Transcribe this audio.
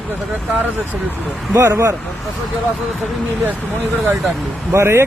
सगळ्या कारच आहेत सगळी पुढे. बर बर तर तसं गेलो असं तर सगळी नेली असती, म्हणून इकडे गाडी टाकली. बरं, एक.